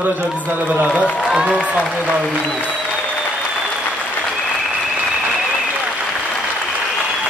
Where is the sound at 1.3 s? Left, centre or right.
Centre.